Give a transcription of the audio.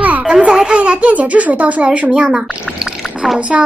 咱们再来看一下电解质水倒出来是什么样的，好像。